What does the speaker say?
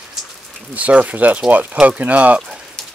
The surface, that's what's poking up.